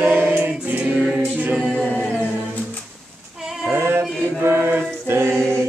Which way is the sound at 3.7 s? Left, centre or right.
Right.